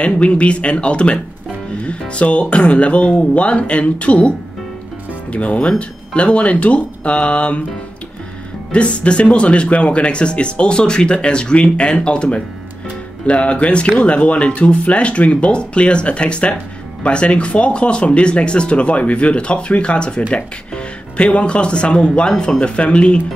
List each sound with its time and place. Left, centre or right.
0.0 s speech: left
8.7 s speech: left